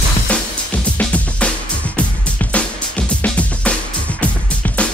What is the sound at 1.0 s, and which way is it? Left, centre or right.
Music, left.